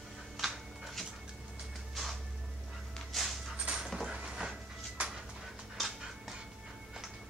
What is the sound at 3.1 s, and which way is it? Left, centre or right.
Pant, centre.